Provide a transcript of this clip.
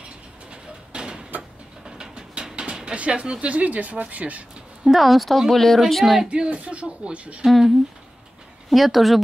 А сейчас, ну ты же видишь вообще ж. Да, он стал более ручной. Делать все, что хочешь. Угу. Я тоже.